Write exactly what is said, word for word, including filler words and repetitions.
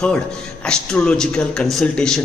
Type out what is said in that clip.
Third, astrological consultation.